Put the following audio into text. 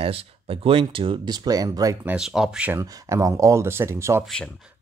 By going to display and brightness option among all the settings option.